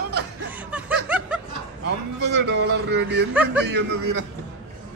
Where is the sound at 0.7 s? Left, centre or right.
Centre.